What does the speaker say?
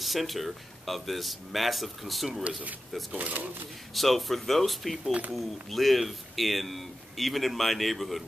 Center of this massive consumerism that's going on. So for those people who live in, even in my neighborhood,